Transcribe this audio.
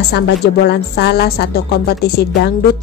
Samba jebolan salah satu kompetisi dangdut.